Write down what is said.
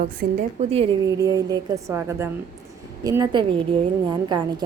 ബ്ലോഗ്സിന്റെ പുതിയൊരു വീഡിയോയിലേക്ക് സ്വാഗതം. ഇന്നത്തെ വീഡിയോയിൽ ഞാൻ കാണിക്കാൻ